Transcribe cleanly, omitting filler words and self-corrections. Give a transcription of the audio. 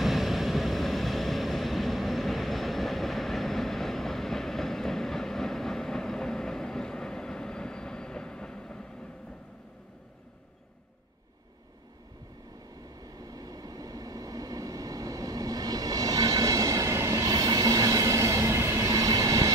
(no speech)